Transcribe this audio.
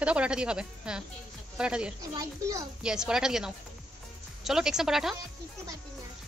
দাও, পরাঠা দিয়ে খাবে। হ্যাঁ, পরাঠা দিয়ে। ইয়েস, পরাঠা দিয়ে নাও। চলো, টেক সাম পরাঠা।